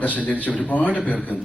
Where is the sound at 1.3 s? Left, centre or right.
Right.